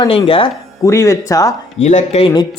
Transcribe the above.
நீங்கள் குறி வச்சா இலக்கை.